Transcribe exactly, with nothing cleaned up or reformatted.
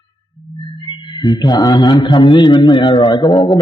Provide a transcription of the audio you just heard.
ถ้าอาหารคำนี้มันไม่อร่อยก็บอกก็